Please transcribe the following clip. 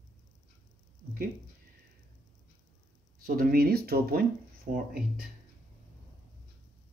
Okay, so the mean is 12.48.